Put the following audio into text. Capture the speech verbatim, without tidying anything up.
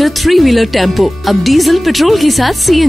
Three wheeler tempo अब diesel petrol के साथ सी।